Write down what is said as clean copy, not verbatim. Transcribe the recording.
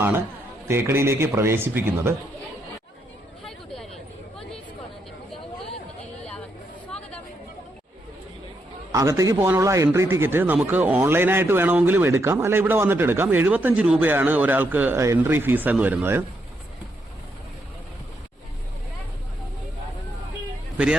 ആണ് തേക്കടിയിലേക്ക് പ്രവേശിപ്പിക്കുന്നത്. ഹായ് കൂട്ടുകാരെ, പൊന്നീസ് കോർണറിന്റെ പുതിയ വീഡിയോയിലേക്ക് എല്ലാവർക്കും സ്വാഗതം. അകത്തേക്ക് പോകാനുള്ള എൻട്രി ടിക്കറ്റ് നമുക്ക് ഓൺലൈനായിട്ട് വേണമെങ്കിലും എടുക്കാം, അല്ല ഇവിടെ വന്നിട്ട് എടുക്കാം. 75 രൂപയാണ് ഒരാൾക്ക് എൻട്രി ഫീസ് എന്ന് വരുന്നത്. പെരിയാർ.